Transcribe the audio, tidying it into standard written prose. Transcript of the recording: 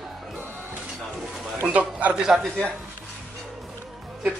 Untuk artis-artisnya. Sip.